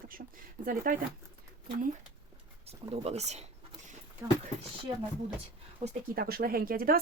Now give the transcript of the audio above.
Так що залітайте, кому сподобались. Так, ще в нас будуть ось такі також легенькі Adidas.